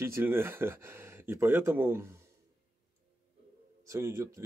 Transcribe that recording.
И поэтому сегодня идет.